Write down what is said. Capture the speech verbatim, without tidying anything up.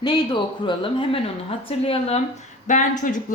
Neydi o kuralım? Hemen onu hatırlayalım. Ben çocuklar